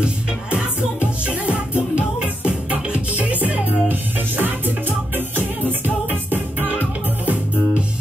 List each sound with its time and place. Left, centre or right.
0.0 s music: right
6.0 s music: right